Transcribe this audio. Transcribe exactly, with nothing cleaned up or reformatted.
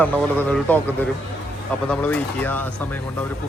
കാണുന്ന പോലെ തന്നെ ഒരു ടോക്കൺ തരും. അപ്പൊ നമ്മൾ വെയിറ്റ് ചെയ്യുക. ആ സമയം കൊണ്ട് അവർ.